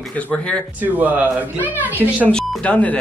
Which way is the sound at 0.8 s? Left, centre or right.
Right.